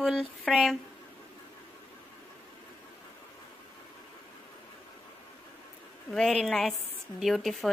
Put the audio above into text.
Frame, very nice, beautiful.